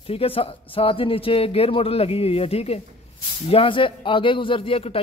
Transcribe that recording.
ठीक है। साथ ही नीचे गियर मोटर लगी हुई है, ठीक है। यहाँ से आगे गुजरती है कटाई।